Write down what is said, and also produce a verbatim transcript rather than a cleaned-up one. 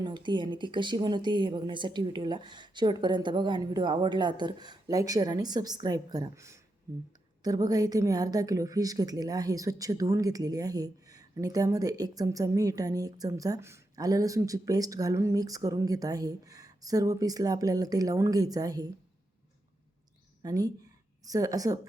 बनवते आणि ती कशी बनवते हे बघण्यासाठी व्हिडिओला शेवटपर्यंत बघा आणि व्हिडिओ आवडला तर लाईक, शेअर आणि सबस्क्राईब करा. तर बघा, इथे मी अर्धा किलो फिश घेतलेला आहे, स्वच्छ धुवून घेतलेली आहे आणि त्यामध्ये एक चमचा मीठ आणि एक चमचा आलं लसूणची पेस्ट घालून मिक्स करून घेत आहे. सर्व पीसला आपल्याला ते लावून घ्यायचं आहे आणि स असं.